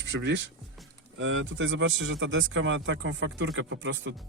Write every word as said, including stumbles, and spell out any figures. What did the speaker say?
Przybliż. E, Tutaj zobaczcie, że ta deska ma taką fakturkę po prostu.